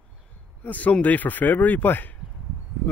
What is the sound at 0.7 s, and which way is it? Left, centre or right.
Speech, left.